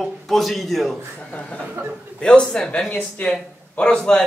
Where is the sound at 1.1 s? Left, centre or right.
Centre.